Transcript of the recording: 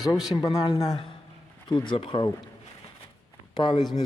Зовсім банальна. Тут запхав палець.